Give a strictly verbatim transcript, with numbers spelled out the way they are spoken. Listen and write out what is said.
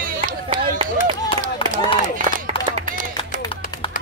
All right.